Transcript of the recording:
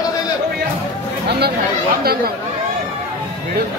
थांब, थांब, थांब, थांब.